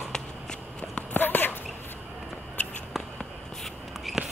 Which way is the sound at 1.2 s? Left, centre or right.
Left.